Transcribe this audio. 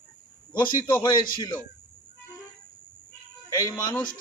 ঘোষিত হয়েছিল। এই মানুষ।